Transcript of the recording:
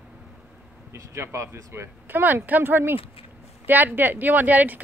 You should jump off this way. Come on, come toward me. Dad, do you want Daddy to